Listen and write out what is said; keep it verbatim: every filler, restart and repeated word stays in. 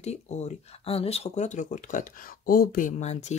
ორი. ანუ ეს სხვაგვარად როგორ ვთქვათ, O B მანძილი.